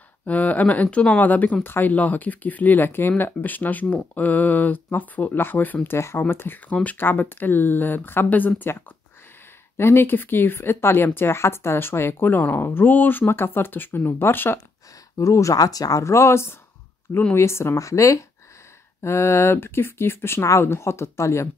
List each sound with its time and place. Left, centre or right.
0.2 s speech: left
9.8 s speech: left
15.1 s speech: left